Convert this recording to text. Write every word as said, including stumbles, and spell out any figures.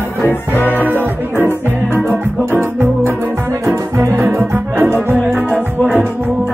Creciendo y creciendo como nubes en el cielo, dando vueltas por el mundo.